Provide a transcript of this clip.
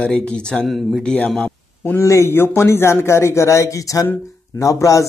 गरेकी छन् मिडियामा। उनले यो पनि जानकारी गराएकी छन्, नवराज।